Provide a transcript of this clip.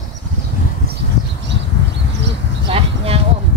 ไป ย่างอ้อม